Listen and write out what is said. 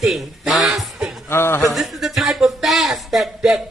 Fasting. Because this is the type of fast that